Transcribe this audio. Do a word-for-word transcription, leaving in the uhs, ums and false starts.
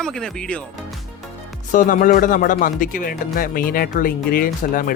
നമുക്കിന്ന് വീഡിയോ നോക്കാം. സോ നമ്മളിവിടെ നമ്മുടെ മന്തിക്ക് വേണ്ടുന്ന മെയിനായിട്ടുള്ള ഇൻഗ്രീഡിയൻസ് എല്ലാം.